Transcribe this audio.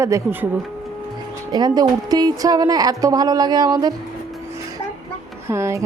দেখুন শুধু, এখান থেকে উঠতেই ইচ্ছা হবে না, এত ভালো লাগে আমাদের। হ্যাঁ।